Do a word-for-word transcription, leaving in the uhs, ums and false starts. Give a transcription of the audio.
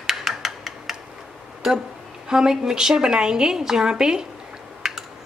तब हम एक मिक्सचर बनाएंगे जहाँ पे।